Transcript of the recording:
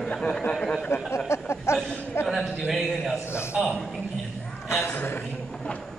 Don't have to do anything else. Go, oh, Pink Panther, absolutely.